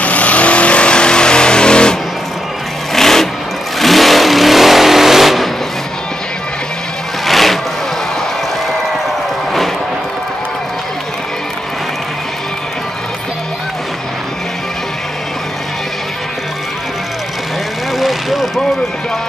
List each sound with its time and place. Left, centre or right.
0.0 s vehicle: left
2.9 s vehicle: centre
7.2 s vehicle: centre
17.9 s vehicle: centre